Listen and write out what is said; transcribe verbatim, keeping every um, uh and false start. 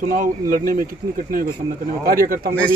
चुनाव लड़ने में कितनी कठिनाइयों का सामना करने में कार्यकर्ताओं को भी।